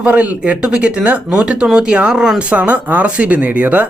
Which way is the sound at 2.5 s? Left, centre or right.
Right.